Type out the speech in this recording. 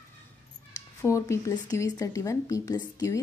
4p plus q is 31, p plus q.